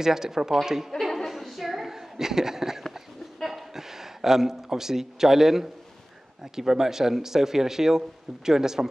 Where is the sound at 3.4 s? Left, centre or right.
Centre.